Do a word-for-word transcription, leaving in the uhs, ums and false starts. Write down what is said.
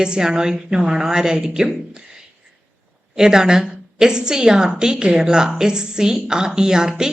S C ആണോ, ഇഗ്നോ ആണോ, ആരായിരിക്കും? ഏതാണ്? S C R T Kerala, S C E R T.